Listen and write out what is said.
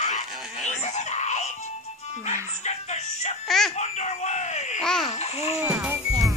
Let's get this ship underway!